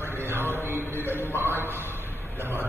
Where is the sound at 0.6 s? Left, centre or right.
Right.